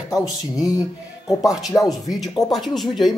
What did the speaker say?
O sininho, compartilhar os vídeos, compartilha os vídeos aí.